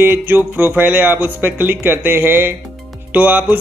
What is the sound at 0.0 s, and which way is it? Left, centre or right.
Speech, right.